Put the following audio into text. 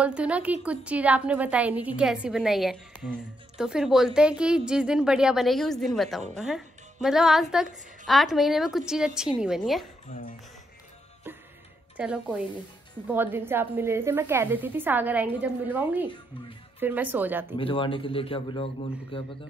बोलती हूँ ना कि कुछ चीज़ आपने बताई नहीं कि कैसी बनाई है, तो फिर बोलते हैं कि जिस दिन बढ़िया बनेगी उस दिन बताऊंगा। है मतलब आज तक 8 महीने में कुछ चीज़ अच्छी नहीं बनी है। चलो कोई नहीं, बहुत दिन से आप मिले थे, मैं कह देती थी सागर आएंगे जब मिलवाऊंगी, फिर मैं सो जाती थी। मिलवाने के लिए क्या ब्लॉग में उनको क्या पता।